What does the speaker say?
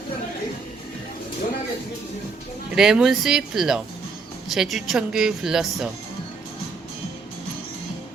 레몬 스윗플럼, 제주청귤 블러썸.